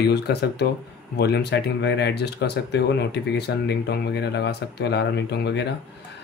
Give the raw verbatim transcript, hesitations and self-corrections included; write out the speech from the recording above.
Use कर सकते हो, वॉल्यूम सेटिंग वगैरह एडजस्ट कर सकते हो, नोटिफिकेशन रिंगटोन वगैरह लगा सकते हो, अलार्म रिंगटोन वगैरह।